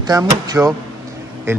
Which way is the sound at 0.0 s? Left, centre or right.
Centre.